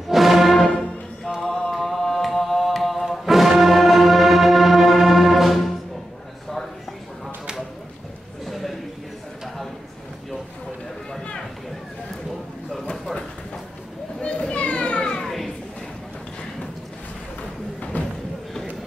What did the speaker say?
We're going to start each piece. We're not going to run them, just so that you can get a sense of how you can feel when everybody kind of together. Cool? So what's first?